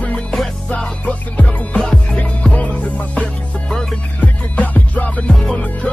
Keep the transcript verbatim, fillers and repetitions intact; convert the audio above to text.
Screaming West Side, busting double blocks, hitting corners in my Chevy Suburban. Liquor got me driving up on the curb.